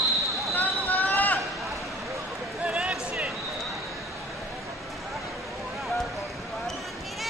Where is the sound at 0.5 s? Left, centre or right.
Left.